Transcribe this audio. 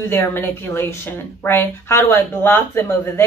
their manipulation, right? How do I block them over there?